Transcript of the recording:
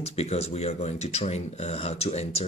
because we are going to train how to enter.